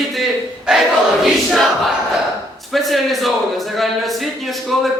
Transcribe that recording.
Екологічна варта спеціалізованої загальноосвітньої школи.